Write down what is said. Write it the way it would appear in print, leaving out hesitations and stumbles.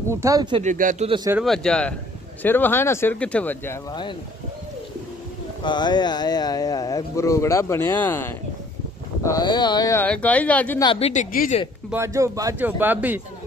अंगूठा उत्थे डिग्गा, तू तो सिर वज्जा है। सिर वहाए ना, सिर कित्थे वज्जा है? वहाए ना। आए आए आए आए, बरोगड़ा बनया। आए आए आए, गाइस अज नाबी डिग्गी जे। बाजो बाजो बाबी।